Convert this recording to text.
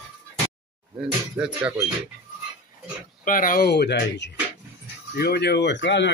Reci kako ide. Para ovuda iđe. I ovdje ovo je hladno.